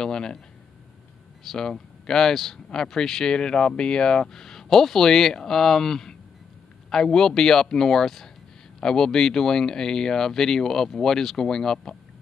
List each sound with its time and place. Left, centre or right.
0.0 s speech: centre
1.4 s speech: centre